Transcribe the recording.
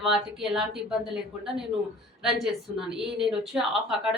వాటికి ఎలాంటి ఇబ్బంది లేకుండా నేను రన్ చేస్తున్నాను. ఈ నేను వచ్చే హాఫ్.